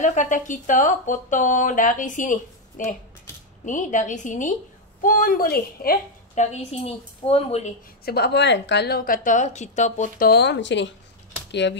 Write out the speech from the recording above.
Kalau kata kita potong dari sini. Ni dari sini pun boleh eh. Dari sini pun boleh. Sebab apa kan? Kalau kata kita potong macam ni. Okey, Abi.